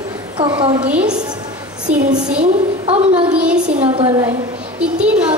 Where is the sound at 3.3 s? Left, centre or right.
Centre.